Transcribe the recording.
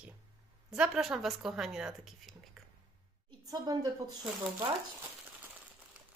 Zapraszam Was, kochani, na taki filmik. I co będę potrzebować?